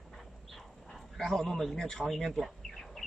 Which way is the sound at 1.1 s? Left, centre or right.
Centre.